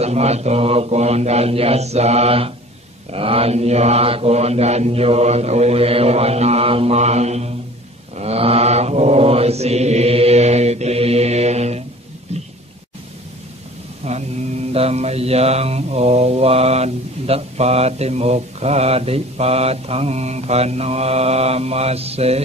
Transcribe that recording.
Āyasmato Koṇḍaññassa Aññākoṇḍañño tveva nāmaṃ ahosīti. Handa mayaṃ ovādapāṭimokkhādipāṭhaṃ bhaṇāma se.